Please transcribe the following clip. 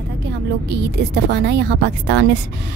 था कि हम लोग ईद इस दफ़ा ना यहाँ पाकिस्तान में।